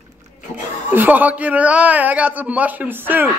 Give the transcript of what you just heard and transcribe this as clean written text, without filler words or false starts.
Fucking right, I got some mushroom soup.